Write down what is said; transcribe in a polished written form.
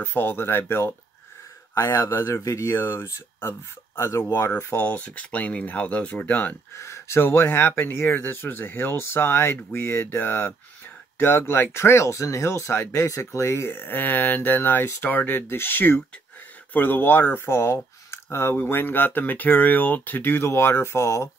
Waterfall that I built. I have other videos of other waterfalls explaining how those were done. So what happened here, this was a hillside. We had dug like trails in the hillside basically, and then I started the chute for the waterfall. We went and got the material to do the waterfall.